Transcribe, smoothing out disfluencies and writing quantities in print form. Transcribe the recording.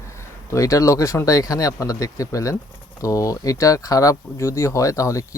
তো এটার লোকেশনটা এখানে আপনারা দেখতে পেলেন। তো এটা খারাপ যদি হয় তাহলে কি